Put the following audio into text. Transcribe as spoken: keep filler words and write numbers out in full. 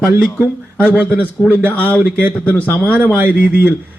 പള്ളിക്കും അതുപോലെ തന്നെ സ്കൂളിന്റെ ആ ഒരു കയറ്റത്തിനും സമാനമായ രീതിയിൽ.